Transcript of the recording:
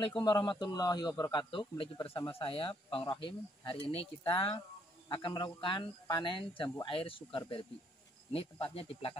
Assalamualaikum warahmatullahi wabarakatuh. Kembali bersama saya Bang Rohim. Hari ini kita akan melakukan panen jambu air Sugar Baby. Ini tempatnya di belakang.